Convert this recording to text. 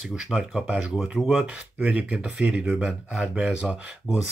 Nagy kapásgólt rúgott. Ő egyébként a félidőben állt be, ez a.